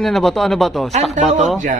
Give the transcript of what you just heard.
Ano ba to? Ano ba to? Stock ba to? Ang tawag dyan,